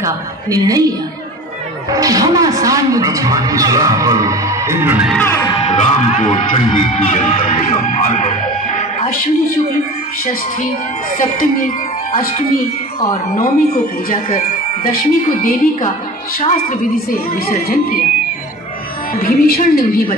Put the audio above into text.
का निर्णय लिया। घमासान युद्ध। ब्रह्मा की सलाह पर इंद्र ने राम को चंडी पूजन करने का मार्ग बताया। अश्विनी शुक्ल षष्ठी, सप्तमी, अष्टमी और नवमी को पूजा कर दशमी को देवी का शास्त्र विधि से विसर्जन किया। विभीषण ने उन्हें।